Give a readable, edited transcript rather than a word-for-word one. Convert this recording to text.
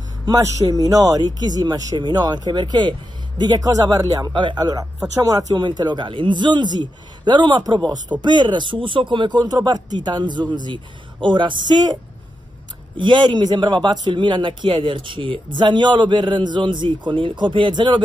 Ma scemi no, ricchi sì, ma scemi no, anche perché di che cosa parliamo? Vabbè, allora, facciamo un attimo mente locale. Nzonzi, la Roma ha proposto per Suso come contropartita Nzonzi. Ora, se ieri mi sembrava pazzo il Milan a chiederci Zaniolo per Nzonzi, Zaniolo.